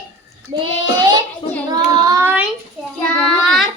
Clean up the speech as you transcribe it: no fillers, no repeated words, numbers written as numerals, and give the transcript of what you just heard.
2, 3, 4.